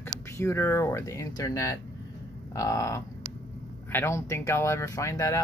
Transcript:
Computer or the internet. I don't think I'll ever find that out.